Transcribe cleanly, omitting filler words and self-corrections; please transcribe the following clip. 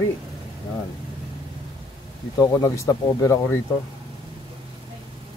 Yan. Dito ako nag-stop over ako rito.